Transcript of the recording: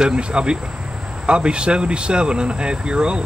I'll be 77 and a half year old.